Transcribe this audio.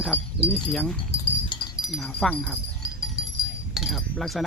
ครับ จะมีเสียงน่าฟังครับ นี่ครับ ลักษณะ